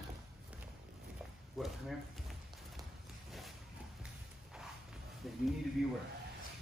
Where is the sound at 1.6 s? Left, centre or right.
Centre.